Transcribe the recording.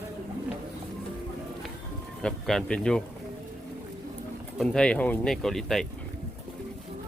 ครับการเป็นอยู่ คนไทยเฮาในเกาหลีใต้